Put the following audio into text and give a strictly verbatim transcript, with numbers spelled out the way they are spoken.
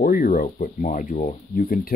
Or your output module, you can